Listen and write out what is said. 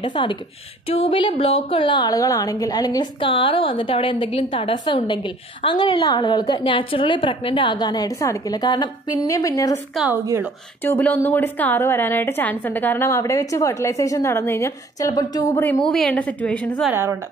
സാധിക്കും. ട്യൂബിൽ ബ്ലോക്ക് ഉള്ള ആളുകളാണെങ്കിൽ അല്ലെങ്കിൽ സ്കാറ് വന്നിട്ട് അവിടെ എന്തെങ്കിലും തടസ്സം ഉണ്ടെങ്കിൽ അങ്ങനെയുള്ള ആളുകൾക്ക് നാച്ചുറലി പ്രഗ്നൻ്റ് ആകാനായിട്ട് സാധിക്കില്ല. കാരണം പിന്നെ പിന്നെ റിസ്ക് ആവുകയുള്ളൂ. ട്യൂബിൽ ഒന്നും കൂടി സ്കാറ് വരാനായിട്ട് ചാൻസ് ഉണ്ട്. കാരണം അവിടെ വെച്ച് ഫെർട്ടിലൈസേഷൻ നടന്നു കഴിഞ്ഞാൽ ചിലപ്പോൾ ട്യൂബ് റിമൂവ് ചെയ്യേണ്ട സിറ്റുവേഷൻസ് വരാറുണ്ട്.